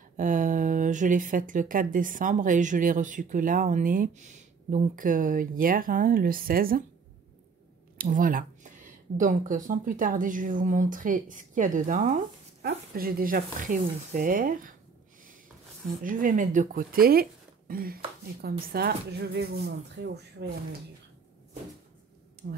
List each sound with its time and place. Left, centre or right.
0.2 s speech: right
8.0 s speech: right
16.0 s speech: right
22.4 s speech: right